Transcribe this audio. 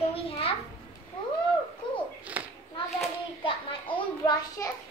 So we have, ooh, cool. Now that I got my own brushes.